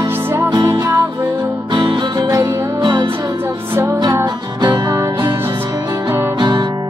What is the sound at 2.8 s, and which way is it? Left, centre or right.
Music, right.